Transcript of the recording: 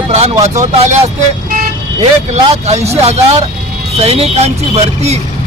प्राण वाचवता आले असते. 1,80,000 सैनिकांची भरती.